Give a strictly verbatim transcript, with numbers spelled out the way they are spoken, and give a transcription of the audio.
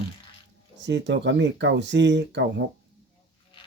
สี่ตัวก็มีเก้าสี่เก้าหก